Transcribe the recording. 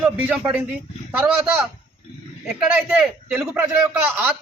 బీజం పడింది. తర్వాత ఎక్కడైతే తెలుగు ప్రజల యొక్క